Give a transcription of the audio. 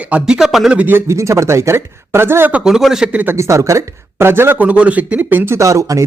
అధిక పన్నులు విధించబడతాయి, కరెక్ట్. ప్రజల యొక్క కొనుగోలు శక్తిని తగ్గిస్తారు, కరెక్ట్. ప్రజల కొనుగోలు శక్తిని పెంచుతారు అనేది.